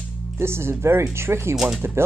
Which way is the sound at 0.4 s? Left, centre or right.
Right.